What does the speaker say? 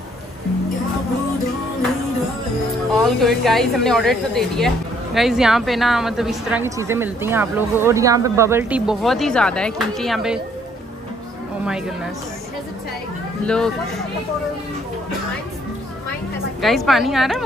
All good guys, हमने order तो दे दिया है। गाइस यहाँ पे ना मतलब इस तरह की चीज़ें मिलती हैं आप लोगों को, और यहाँ पे बबल टी बहुत ही ज़्यादा है क्योंकि यहाँ पे ओ my goodness look guys पानी आ रहा है।